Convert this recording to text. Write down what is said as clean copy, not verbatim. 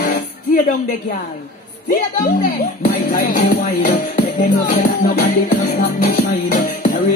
Stay down there, girl. Stay down there. My time to wine. Let them know say that nobody can stop me shine. Carry.